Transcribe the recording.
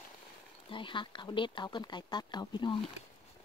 ยายหักเอา เด็ดเอา กรรไกรตัดเอาพี่น้อง